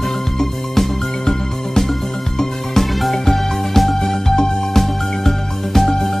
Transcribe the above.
(no speech)